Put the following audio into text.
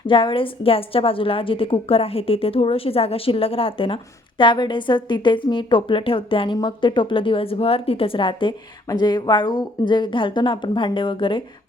ज्यावेळेस गॅसच्या बाजूला जिथे कुकर आहे तिथे थोडीशी जागा शिल्लक राहते ना, त्यावेळेसच तिथेच मी टोपलं ठेवते आणि मग ते टोपलं दिवसभर तिथेच राहते. म्हणजे वाळू जे घालतो ना आपण भांडे वगैरे.